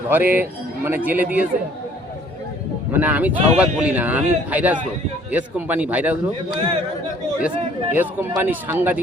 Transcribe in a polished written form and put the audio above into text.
ধরে মানে জেলে দিয়েছে। মানে আমি সওগাত বলি না, আমি ভাইরাস রোগ, S company virus রোগ, এস কোম্পানি সাংঘাতিক।